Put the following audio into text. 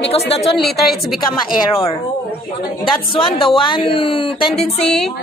Because that one later it's become an error. That's one, the one tendency.